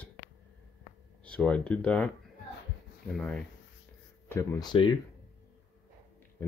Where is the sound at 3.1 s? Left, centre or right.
Centre.